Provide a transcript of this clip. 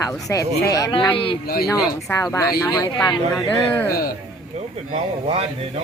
ข้าวแซ่บๆ นำพี่น้องชาวบ้านนาหอยปังเฮาเด้อ เมาว่านนี่เนาะ